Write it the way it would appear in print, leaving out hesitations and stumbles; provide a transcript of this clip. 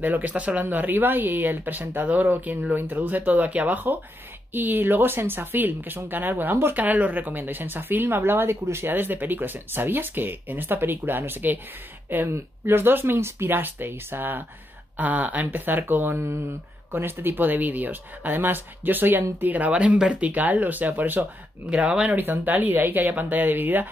De lo que estás hablando arriba y el presentador o quien lo introduce todo aquí abajo. Y luego Sensafilm, que es un canal, bueno, ambos canales los recomiendo. Y Sensafilm hablaba de curiosidades de películas. ¿Sabías que en esta película, no sé qué? Los dos me inspirasteis a empezar con este tipo de vídeos. Además, yo soy anti grabar en vertical, o sea, por eso grababa en horizontal y de ahí que haya pantalla dividida.